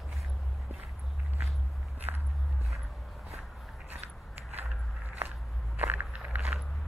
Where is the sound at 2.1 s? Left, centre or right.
Right.